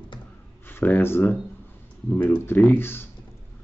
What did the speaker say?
Fresa número 3.